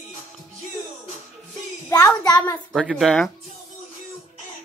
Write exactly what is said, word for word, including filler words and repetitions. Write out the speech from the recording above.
That was that much. Break it down.